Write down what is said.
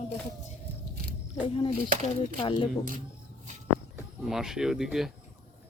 দেখাচ্ছি। এখানে ডিস্টার্বে পারলে। মাসি ওদিকে।